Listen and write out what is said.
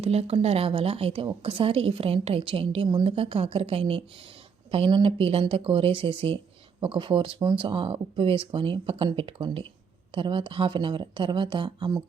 లేకుండా రావాలా? అయితే ఒక్కసారి ఈ ఫ్రైని ట్రై చేయండి. ముందుగా కాకరకాయని పైన పీలంతా కోరేసేసి ఒక 4 స్పూన్స్ ఉప్పు వేసుకొని పక్కన పెట్టుకోండి. తర్వాత half an hour తర్వాత ఆ ముక్క.